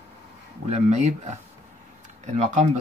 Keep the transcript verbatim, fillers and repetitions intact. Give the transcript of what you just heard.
ولما يبقى المقام.